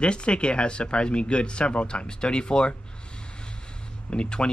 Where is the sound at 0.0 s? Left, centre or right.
Left.